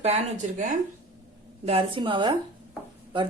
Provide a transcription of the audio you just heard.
Pan வச்சுருக்கேன். இந்த அரிசி மாவை.